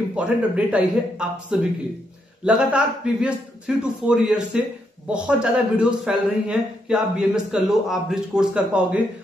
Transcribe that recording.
Important update आई है आप सभी के लिए। लगातार previous 3 to 4 years से बहुत ज्यादा वीडियोस फैल रही हैं कि आप बीएमएस कर लो, आप ब्रिज कोर्स कर पाओगे।